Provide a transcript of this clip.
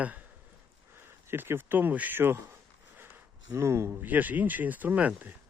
Тільки в тому, що, ну, є ж інші інструменти.